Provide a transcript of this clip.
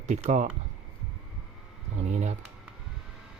ปิดก็ ตรงนี้นะครับ